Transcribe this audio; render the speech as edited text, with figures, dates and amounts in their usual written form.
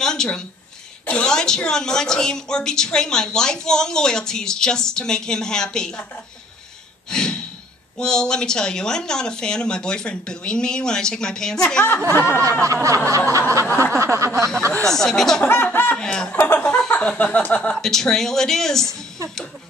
Conundrum. Do I cheer on my team or betray my lifelong loyalties just to make him happy? Well, let me tell you, I'm not a fan of my boyfriend booing me when I take my pants down. So, yeah. Betrayal it is.